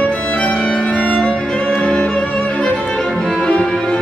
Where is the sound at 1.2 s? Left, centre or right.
Left.